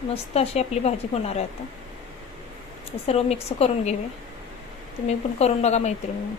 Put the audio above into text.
मस्त अशी आपली भाजी होणार आहे आता. हे सर्व मिक्स करून घेऊया. तुम्ही पण करून बघा मैत्रिणी.